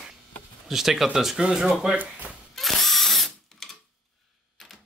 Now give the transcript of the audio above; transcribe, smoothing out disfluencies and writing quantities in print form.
Just take out the screws real quick.